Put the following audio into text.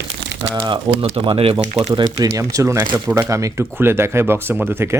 উন্নত মানের এবং কতটাই প্রিমিয়াম। চলুন একটা প্রোডাক্ট আমি একটু খুলে দেখাই বক্সের মধ্যে থেকে।